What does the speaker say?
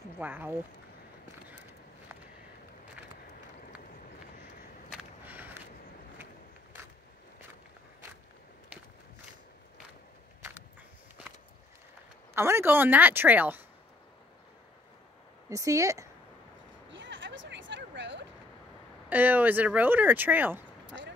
Wow. I want to go on that trail. You see it? Yeah, I was wondering, is that a road? Oh, is it a road or a trail? I don't